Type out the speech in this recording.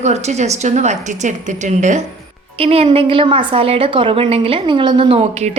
കുറച്ച് ജസ്റ്റ് ഒന്ന് വറ്റിച്ചെടുത്തിട്ടുണ്ട്. ഇനി എന്തെങ്കിലും മസാലയുടെ കുറവുണ്ടെങ്കിൽ നിങ്ങളൊന്ന് നോക്കിയിട്ട്